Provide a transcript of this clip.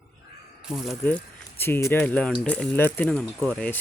മുളക്, ചീര എല്ലാം ഉണ്ട്. എല്ലാത്തിനും നമുക്ക് കുറേശ്ശെ.